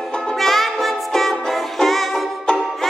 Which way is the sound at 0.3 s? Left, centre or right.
Centre.